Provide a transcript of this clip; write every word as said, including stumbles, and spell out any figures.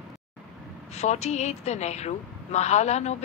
forty-eight The Nehru, Mahalanobis.